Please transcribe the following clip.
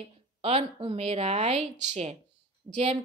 અન ઉમેરાય છે. જેમ.